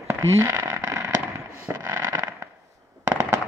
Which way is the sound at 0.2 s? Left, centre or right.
Right.